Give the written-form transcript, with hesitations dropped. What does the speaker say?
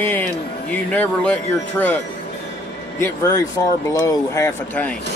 You never let your truck get very far below half a tank.